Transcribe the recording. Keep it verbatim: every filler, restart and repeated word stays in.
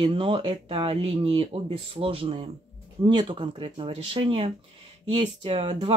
Но это линии обе сложные. Нету конкретного решения. Есть два.